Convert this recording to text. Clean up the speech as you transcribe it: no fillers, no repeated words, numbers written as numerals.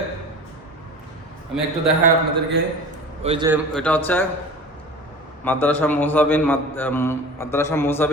আমি একটু দেখাই আপনাদেরকে। ওই যে ওইটা হচ্ছে মাদ্রাসা মুসাবিন, মাদ্রাসা।